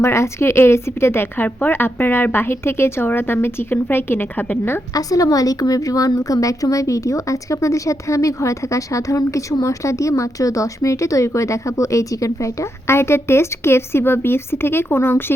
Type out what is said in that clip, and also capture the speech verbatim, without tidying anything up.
আমার আজকের এই রেসিপিটা দেখার পর আপনারা আর বাহির থেকে চওড়া দামে চিকেন ফ্রাই কিনে খাবেন না। আসসালামু আলাইকুম everyone, welcome back to my video. আজকে আপনাদের সাথে আমি ঘরে থাকা সাধারণ কিছু মশলা দিয়ে মাত্র দশ মিনিটে তৈরি করে দেখাবো এই চিকেন ফ্রাইটা। আর এটা টেস্ট কেএফসি বা বিএফসি থেকে কোনো অংশে।